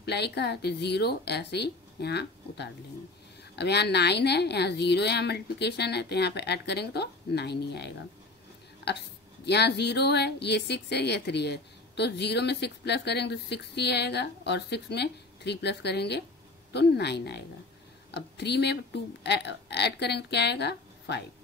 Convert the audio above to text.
Multiply का है तो 0 ऐसे ही यहाँ उतार लेंगे। अब यहाँ 9 है, यहाँ 0, यहाँ मल्टीप्लिकेशन है, तो यहाँ पे ऐड करेंगे तो 9 ही आएगा। अब यहाँ 0 है, ये 6 है, ये 3 है, तो 0 में 6 प्लस करेंगे तो 6 ही आएगा और 6 में 3 प्लस करेंगे तो 9 आएगा। अब 3 में 2 ऐड करेंगे तो क्या आएगा, 5।